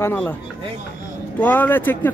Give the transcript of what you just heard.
Kanalı. Doğa ve Tekne.